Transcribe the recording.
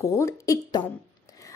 called Ikhtom.